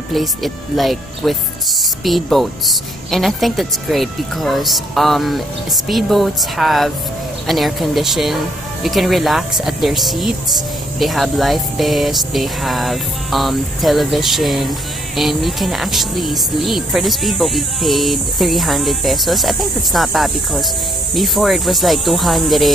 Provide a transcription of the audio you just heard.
Replaced it like with speedboats, and I think that's great because speedboats have an air condition. You can relax at their seats. They have life vests, they have television, and you can actually sleep. For the speedboat, we paid 300 pesos. I think that's not bad because before it was like 200.